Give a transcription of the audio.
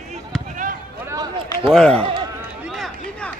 Fuera.